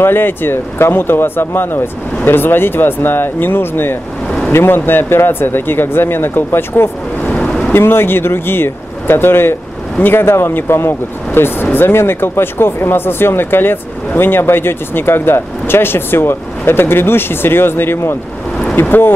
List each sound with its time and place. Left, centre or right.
0.0 s speech: left